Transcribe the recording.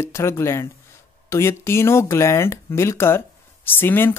Gland. तो ये तीनों ग्लैंड मिलकर सीमेन।